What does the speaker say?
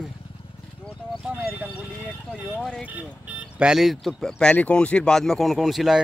दो तो बाबा American bully, एक तो यो और एक यो। पहली कौन सी, बाद में कौन कौन सी लाए?